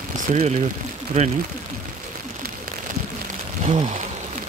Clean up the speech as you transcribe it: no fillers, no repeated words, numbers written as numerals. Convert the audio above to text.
It's really raining. Oh.